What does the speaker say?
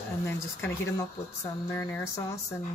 And then just kind of heat them up with some marinara sauce and